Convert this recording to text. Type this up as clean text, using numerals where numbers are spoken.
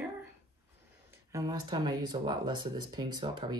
And last time I used a lot less of this pink, so I'll probably